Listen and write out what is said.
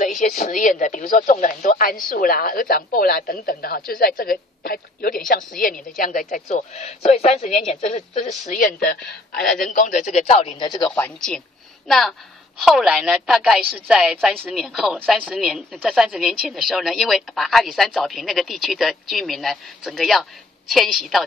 的一些实验的，比如说种了很多桉树啦、鹅掌楸啦等等的哈，就是在这个还有点像实验林的这样在做。所以30年前，这是实验的人工的这个造林的这个环境。那后来呢，大概是在三十年后，在30年前的时候呢，因为把阿里山沼平那个地区的居民呢，整个要迁徙到。